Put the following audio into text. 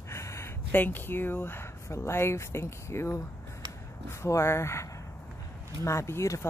Thank you for life. Thank you for my beautiful